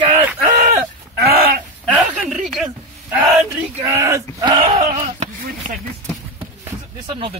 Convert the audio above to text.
Ah! Ah! Ah! Enriquez! Ah, Enriquez! Ah! Just wait a sec. These are not the